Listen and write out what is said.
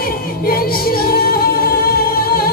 人生。